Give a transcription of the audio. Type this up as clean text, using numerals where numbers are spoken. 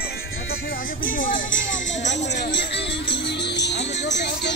तो फिर आगे पीछे।